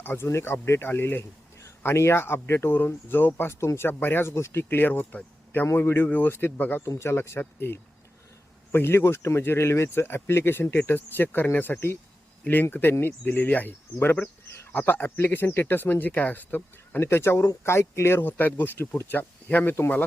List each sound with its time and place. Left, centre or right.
0.0 s speech: left
0.3 s speech: left
6.8 s speech: left
17.0 s speech: left
18.3 s speech: left